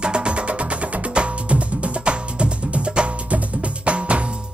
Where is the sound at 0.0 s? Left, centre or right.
Right.